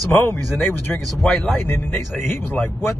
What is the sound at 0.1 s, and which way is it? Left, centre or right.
Speech, left.